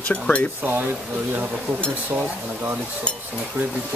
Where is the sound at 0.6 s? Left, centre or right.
Right.